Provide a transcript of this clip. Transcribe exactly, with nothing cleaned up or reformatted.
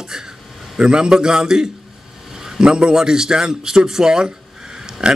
Remember Gandhi, remember what he stand, stood for.